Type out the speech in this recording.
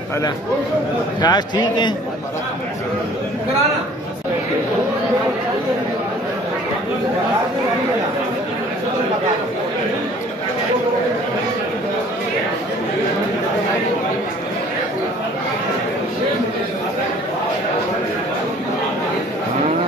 अला, प्याज ठीक है।